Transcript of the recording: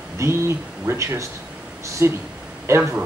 The richest city ever.